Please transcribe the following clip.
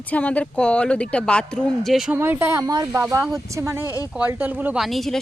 হচ্ছে আমাদের কল, ওদিকটা বাথরুম। যে সময়টায় আমার বাবা হচ্ছে মানে এই কল টলগুলো বানিয়েছিল।